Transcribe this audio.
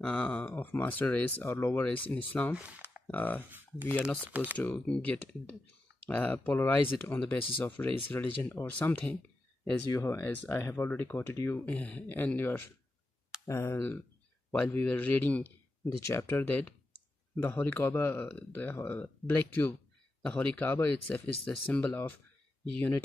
of master race or lower race in Islam. We are not supposed to get polarized on the basis of race, religion, or something. As I have already quoted you in your while we were reading the chapter, that the Holy Kaaba, the black cube, the Holy Kaaba itself is the symbol of unity.